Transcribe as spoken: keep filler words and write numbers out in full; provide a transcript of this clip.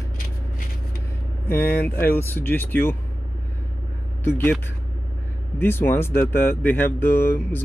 And I will suggest you to get these ones that uh, they have the